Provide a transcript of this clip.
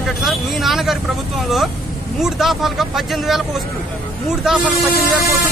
Sir, మీ నాన్నగారి ప్రభుత్వంలో 3 దఫాలుగా 18,000 పోస్టులు, 3 దఫాలు 18,000 పోస్టులు.